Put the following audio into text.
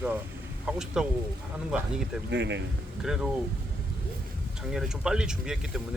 하고 싶다고 하는 건 아니기 때문에 네네. 그래도 작년에 좀 빨리 준비했기 때문에.